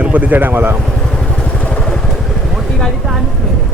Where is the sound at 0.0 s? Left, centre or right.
Right.